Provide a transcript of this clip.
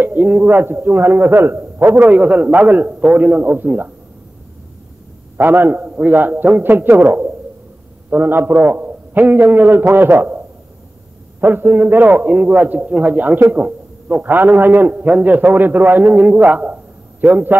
인구가 집중하는 것을 법으로 이것을 막을 도리는 없습니다. 다만 우리가 정책적으로 또는 앞으로 행정력을 통해서 될 수 있는 대로 인구가 집중하지 않게끔, 또 가능하면 현재 서울에 들어와 있는 인구가 점차